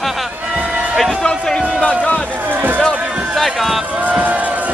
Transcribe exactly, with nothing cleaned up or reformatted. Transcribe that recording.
Hey, just don't say anything about God. They send you to hell, dude. Psych off.